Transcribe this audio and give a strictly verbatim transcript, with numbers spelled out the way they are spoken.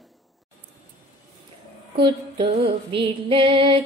குத்து விள.